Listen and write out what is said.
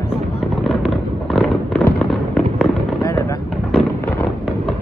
Hết rồi đó.